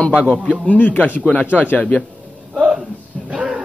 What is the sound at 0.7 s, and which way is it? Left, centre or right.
Speech, left.